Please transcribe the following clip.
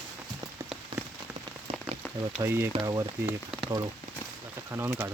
हे बघ, थंय एक हा, वरती एक कळो. आता खणावन काढ.